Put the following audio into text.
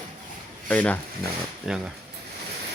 Ayun na, yan.